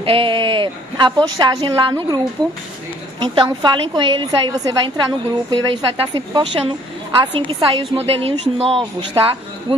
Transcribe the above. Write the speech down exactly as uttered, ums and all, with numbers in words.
é, a postagem lá no grupo. Então, falem com eles aí, você vai entrar no grupo e vai estar sempre postando assim que sair os modelinhos novos, tá? O